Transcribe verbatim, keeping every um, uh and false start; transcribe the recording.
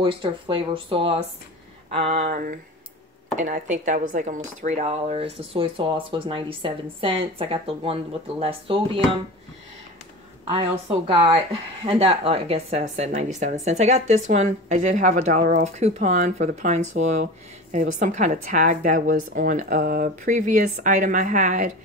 Oyster flavor sauce. Um, and I think that was like almost three dollars. The soy sauce was ninety-seven cents. I got the one with the less sodium. I also got, and that, I guess I said ninety-seven cents. I got this one. I did have a dollar off coupon for the Pine Soil. And it was some kind of tag that was on a previous item I had.